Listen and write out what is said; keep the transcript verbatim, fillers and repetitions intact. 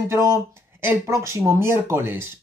El próximo miércoles.